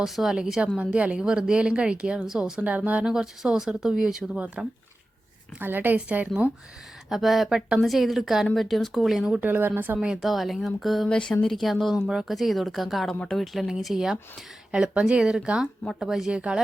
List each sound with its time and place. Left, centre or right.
0.0 s speech: centre
0.8 s speech: right
1.2 s speech: centre
2.6 s speech: right
3.0 s speech: centre
4.4 s speech: right
5.5 s speech: right
7.1 s speech: centre
8.5 s speech: centre
9.3 s speech: right
10.2 s speech: centre
11.1 s speech: centre
11.4 s speech: centre
11.9 s speech: centre